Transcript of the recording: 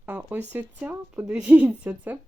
А ось оця, подивіться, це.